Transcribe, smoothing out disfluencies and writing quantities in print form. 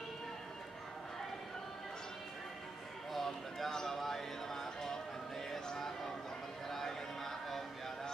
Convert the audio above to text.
ఓం ప్రజాభవాయ నమః. ఓం అన్నయే నమః. ఓం సంవత్సరాయ నమః. ఓం.